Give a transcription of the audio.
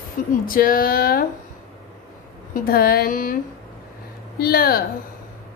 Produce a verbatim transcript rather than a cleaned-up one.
ज धन ल।